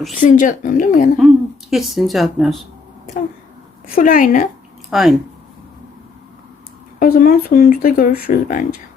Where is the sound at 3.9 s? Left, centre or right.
Left.